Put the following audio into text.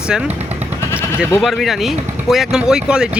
যে বোবার বিরিয়ানি ওই একদম ওই কোয়ালিটি।